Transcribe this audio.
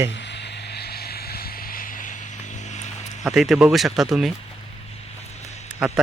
आता इथे बघू शकता तुम्ही. आता.